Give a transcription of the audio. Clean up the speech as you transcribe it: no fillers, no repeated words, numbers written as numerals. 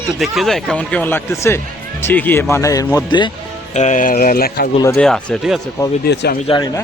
একটু দেখে যায় কেমন কেমন লাগতেছে। ঠিকই মানে এর মধ্যে লেখাগুলো দেওয়া আছে, ঠিক আছে। কবে দিয়েছে আমি জানি না।